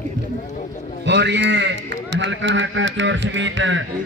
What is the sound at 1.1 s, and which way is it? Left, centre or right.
A man's voice, right.